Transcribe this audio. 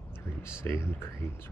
Three sand cranes.